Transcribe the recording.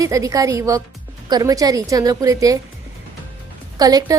अधिकारी व कर्मचारी चंद्रपूर येथे कलेक्टर.